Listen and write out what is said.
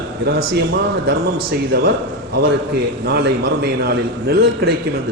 இரகசியமாக தர்மம் செய்தவர் அவருக்கு நாளை மறுமை நாளில் நிழல் கிடைக்கும் என்று.